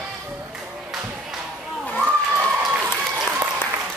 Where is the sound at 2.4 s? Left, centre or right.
Centre.